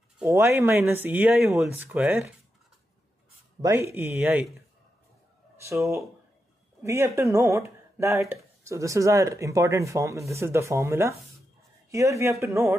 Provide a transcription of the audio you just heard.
OI minus EI whole square by EI. So we have to note that, so this is our important form, this is the formula. Here we have to note